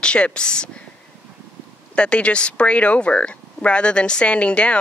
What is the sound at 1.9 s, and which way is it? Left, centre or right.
Speech, left.